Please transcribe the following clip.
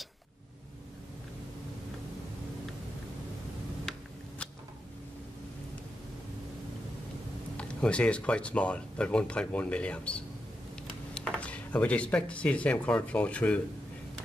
We see it's quite small, about 1.1 milliamps. And we'd expect to see the same current flow through.